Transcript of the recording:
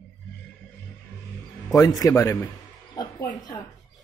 Coins के बारे में। अब कॉइन्स, हाँ।